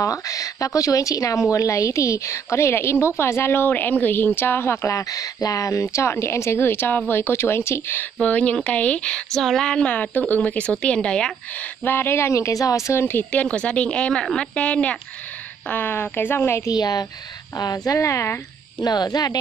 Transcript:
Và cô chú anh chị nào muốn lấy thì có thể là inbox vào Zalo để em gửi hình cho, hoặc là chọn thì em sẽ gửi cho với cô chú anh chị với những cái giò lan mà tương ứng với cái số tiền đấy ạ. Và đây là những cái giò sơn thủy tiên của gia đình em ạ, mắt đen đấy ạ. Cái dòng này thì rất là nở rất là đẹp.